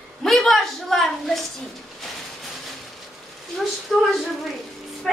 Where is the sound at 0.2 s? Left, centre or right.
Centre.